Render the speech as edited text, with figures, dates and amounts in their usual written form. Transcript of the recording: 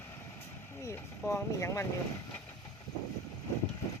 มีปองมีหยังมันอยู่